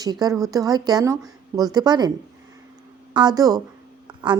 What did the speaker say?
শিকার হতে হয় কেন বলতে পারেন? আদৌ?